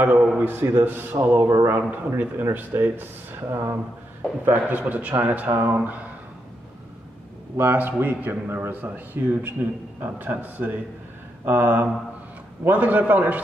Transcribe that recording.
We see this all over around underneath the interstates. In fact, I just went to Chinatown last week and there was a huge new tent city. One of the things I found interesting